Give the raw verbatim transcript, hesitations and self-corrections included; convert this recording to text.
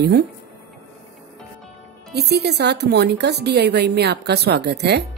हूँ। इसी के साथ मोनिका's D I Y में आपका स्वागत है।